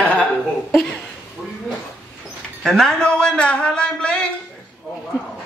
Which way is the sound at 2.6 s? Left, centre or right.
Centre.